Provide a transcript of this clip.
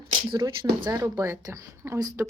Зручно це робити. Ось до